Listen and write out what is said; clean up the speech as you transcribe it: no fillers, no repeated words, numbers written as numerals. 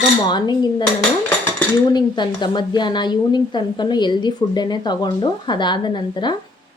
ಮಾರ್ನಿಂಗಿಂದ ನಾನು ಈವ್ನಿಂಗ್ ತನಕ, ಮಧ್ಯಾಹ್ನ ಈವ್ನಿಂಗ್ ತನಕನೂ ಎಲ್ದಿ ಫುಡ್ಡನ್ನೇ ತಗೊಂಡು, ಅದಾದ ನಂತರ.